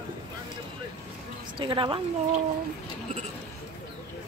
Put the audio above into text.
Estoy grabando.